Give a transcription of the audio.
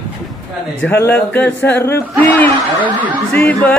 झलक सर्फी।